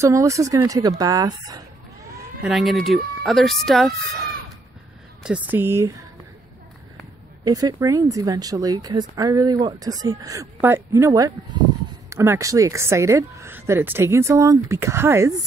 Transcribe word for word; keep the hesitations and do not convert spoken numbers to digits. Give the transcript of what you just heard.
So Melissa's gonna take a bath and I'm gonna do other stuff to see if it rains eventually, because I really want to see. But you know what? I'm actually excited that it's taking so long because